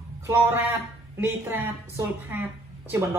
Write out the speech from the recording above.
ក្លរ៉ាត នីត្រាត ស៊ុលផាតជាបណ្ដុំ។